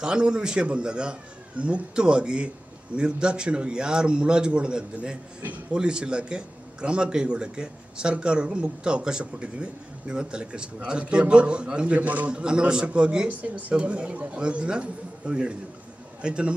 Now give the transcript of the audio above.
ಕಾನೂನು ವಿಷಯ ಬಂದಾಗ ಮುಕ್ತವಾಗಿ ನಿರ್ದಾಕ್ಷಿಣ್ಯವಾಗಿ ಯಾರು ಮುಲಾಜಿಗೊಳಗಾಗ್ದೇ ಪೊಲೀಸ್ ಇಲಾಖೆ ಕ್ರಮ ಕೈಗೊಳ್ಳೋಕ್ಕೆ ಸರ್ಕಾರವ್ರಿಗೂ ಮುಕ್ತ ಅವಕಾಶ ಕೊಟ್ಟಿದ್ದೀವಿ. ನೀವು ತಲೆ ಕೆಡಿಸ್ಕೊಳ್ಳಿ. ನಮಗೆ ಅನವಶ್ಯಕವಾಗಿ ಅದನ್ನ ನಾವು ಹೇಳಿದ್ದೀವಿ. ಆಯ್ತು ನಮ್ಮ.